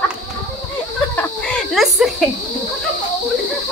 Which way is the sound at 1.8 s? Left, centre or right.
Centre.